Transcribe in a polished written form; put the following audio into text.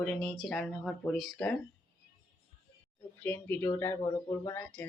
করে নিয়েছি, রান্নাঘর পরিষ্কার। তো ফ্রেন্ড, ভিডিওটা আর বড় করবো না।